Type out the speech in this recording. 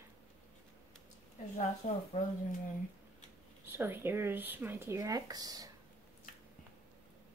There's also a frozen one. So here's my T-Rex.